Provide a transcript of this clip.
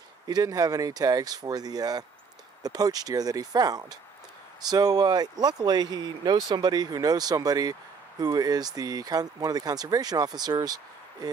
He didn't have any tags for the poached deer that he found. So luckily he knows somebody who knows somebody who is one of the conservation officers.